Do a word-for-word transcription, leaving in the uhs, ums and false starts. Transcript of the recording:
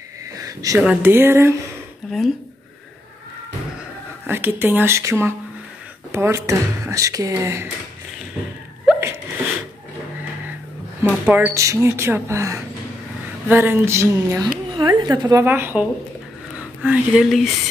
Geladeira, tá vendo? Aqui tem, acho que uma porta, acho que é uma portinha aqui, ó, pra varandinha. Olha, dá pra lavar roupa. Ai, que delícia.